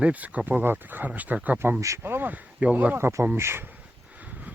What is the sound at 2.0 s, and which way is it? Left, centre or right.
Speech, right.